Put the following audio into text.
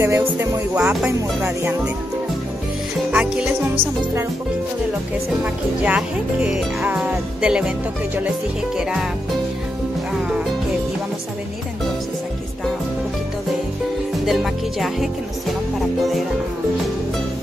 Se ve usted muy guapa y muy radiante. Aquí les vamos a mostrar un poquito de lo que es el maquillaje del evento que yo les dije que era que íbamos a venir. Entonces aquí está un poquito del maquillaje que nos dieron para poder.